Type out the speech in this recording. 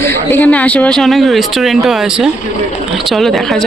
এখানে আশেপাশে অনেক রেস্টুরেন্টও আছে, চলো দেখা যাক।